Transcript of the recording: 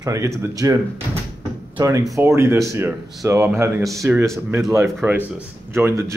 Trying to get to the gym. Turning 40 this year, so I'm having a serious midlife crisis. Joined the